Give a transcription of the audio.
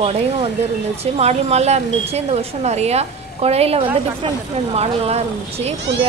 கொடையும் வந்து இருந்துச்சு. மாடல் மாடலாக இருந்துச்சு. இந்த வருஷம் நிறையா கொடையில் வந்து டிஃப்ரெண்ட் டிஃப்ரெண்ட் மாடல்லாம் இருந்துச்சு. புள்ளியார்.